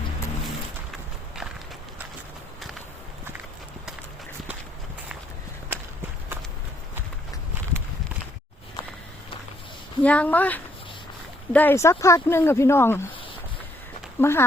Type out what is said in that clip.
ย่างมา ได้สักพักหนึ่งค่ะพี่น้อง มาหา